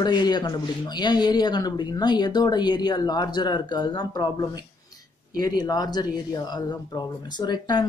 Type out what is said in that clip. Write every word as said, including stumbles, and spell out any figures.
Area கண்டுபிடிக்கணும். ஏன் area கண்டுபிடிக்கணும்னா எதோட ஏரியா லார்ஜராக இருக்குது, அதுதான் ப்ராப்ளமே. Area larger area அதுதான் ப்ராப்ளமே. So rectangle.